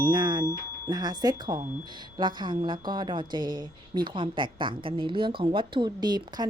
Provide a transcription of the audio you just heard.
งานนะคะเซตของระฆังแล้วก็ดอเจ มีความแตกต่างกันในเรื่องของวัตถุดิบข